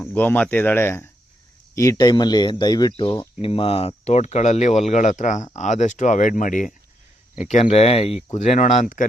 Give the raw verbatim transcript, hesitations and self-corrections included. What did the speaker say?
ಗೋಮಾತೆ ಇದ್ದಾಳೆ. ಈ ಟೈಮಲ್ಲಿ ದಯವಿಟ್ಟು ನಿಮ್ಮ ತೋಟಗಳಲ್ಲಿ, ಹೊಲಗಳ ಹತ್ರ ಆದಷ್ಟು ಅವಾಯ್ಡ್ ಮಾಡಿ. ಏಕೆಂದರೆ ಈ ಕುದುರೆ ನೊಣ ಅಂತ.